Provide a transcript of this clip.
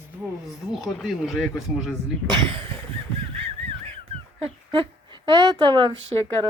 З двох один уже якось може зліпити. Это вообще, короче.